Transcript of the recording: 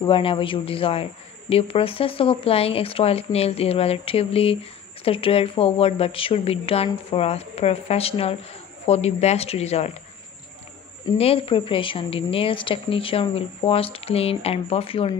whenever you desire. The process of applying Xtralic nails is relatively straightforward but should be done for a professional for the best result. Nail preparation. The nails technician will first clean and buff your